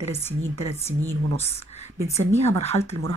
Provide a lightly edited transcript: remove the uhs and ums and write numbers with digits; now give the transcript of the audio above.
3 سنين، 3 سنين ونص. بنسميها مرحلة المراهقة.